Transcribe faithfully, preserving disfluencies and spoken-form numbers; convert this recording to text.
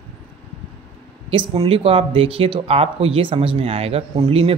इस कुंडली को आप देखिए तो आपको ये समझ में आएगा कुंडली में।